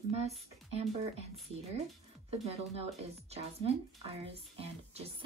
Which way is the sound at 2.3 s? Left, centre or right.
Centre.